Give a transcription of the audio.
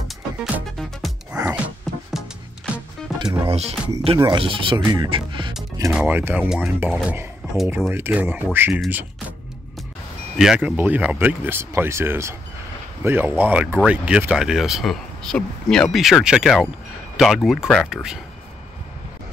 Wow. Didn't realize this was so huge. And I like that wine bottle holder right there, the horseshoes. Yeah, I couldn't believe how big this place is. They got a lot of great gift ideas. So, you know, be sure to check out Dogwood Crafters.